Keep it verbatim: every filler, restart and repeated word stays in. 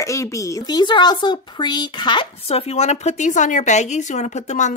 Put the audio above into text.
A B. These are also pre-cut, so if you wanna put these on your baggies, you wanna put them on